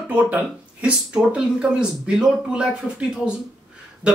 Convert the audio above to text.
His total income is below 2,50,000. The